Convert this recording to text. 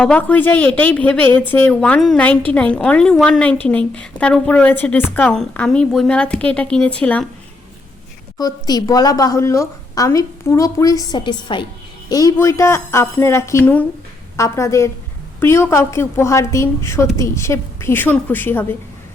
অবাক হয়ে যাই এটাই ভেবে যে 199, অনলি 199, তার উপরে রয়েছে ডিসকাউন্ট। আমি বইমেলা থেকে এটা কিনেছিলাম। সত্যি বলা বাহুল্য, আমি পুরোপুরি স্যাটিসফাই। এই বইটা আপনারা কিনুন, আপনাদের প্রিয় কাউকে উপহার দিন, সত্যি সে ভীষণ খুশি হবে।